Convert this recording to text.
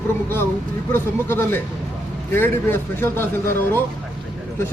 ಇಬ್ಬರ ಸಮ್ಮುಖದಲ್ಲಿ ಕೆಐಡಿಬಿಯ ಸ್ಪೆಷಲ್ ತಹಸೀಲ್ದಾರ್ ಅವರು.